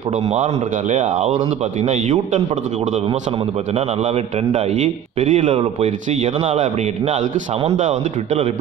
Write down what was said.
மாறன் இருக்கார் இல்லையா, அவர் வந்து பார்த்தீங்கன்னா யூட்டன் படத்துக்கு கொடுத்த விமர்சனம் வந்து பார்த்தீங்கன்னா நல்லாவே ட்ரெண்ட் ஆகி பெரிய லெவலில் போயிருச்சு. எதனால் அப்படின்னு கேட்டிங்கன்னா, அதுக்கு சமந்தா வந்து ட்விட்டரில் ரிப்ளை